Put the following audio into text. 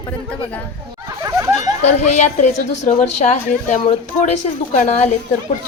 पर्यंत बघा. तर हे यात्रेचं दुसरं वर्ष आहे, त्यामुळे थोडेसेच दुकानं आले. तर पुढच्या.